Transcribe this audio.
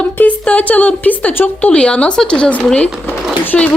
Pista açalım. Pista çok dolu ya. Nasıl açacağız burayı? Şurayı.